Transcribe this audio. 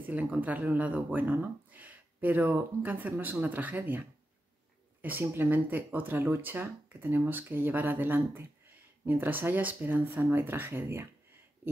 Encontrarle un lado bueno, ¿no? Pero un cáncer no es una tragedia, es simplemente otra lucha que tenemos que llevar adelante. Mientras haya esperanza no hay tragedia.